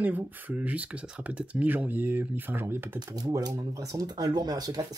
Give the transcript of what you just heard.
Juste que ça sera peut-être mi-janvier, mi-fin janvier peut-être pour vous. Voilà, on en aura sans doute un lourd, mais secret.